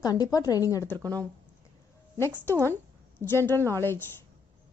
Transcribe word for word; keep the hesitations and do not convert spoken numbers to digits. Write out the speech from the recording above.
கண்டிப்பாக training எடுத்திருக்கணும். Next one, general knowledge.